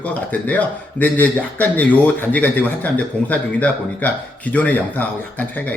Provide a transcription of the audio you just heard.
것 같은데요. 근데 이제 약간 이제 요 단지가 지금 한참 이제 공사 중이다 보니까 기존의 영상하고 약간 차이가